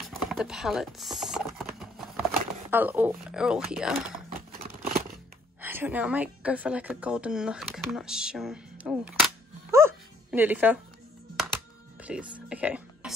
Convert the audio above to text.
The palettes are all here. I don't know, I might go for like a golden look, I'm not sure. Oh, I nearly fell. Please, okay.